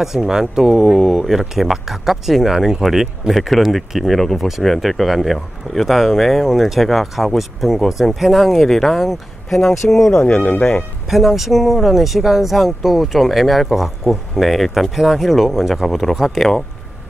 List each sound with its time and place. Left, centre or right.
0.0 s speech: centre
10.1 s speech: left
11.1 s speech: centre